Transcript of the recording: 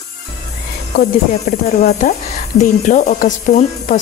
కొద్దిసేపటి తర్వాత దీంట్లో ఒక స్పూన్